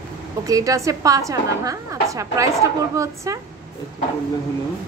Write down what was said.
ওকে, এটা আছে 5 আনা না? আচ্ছা, প্রাইসটা পড়বে হচ্ছে? এটা পড়বে হলো।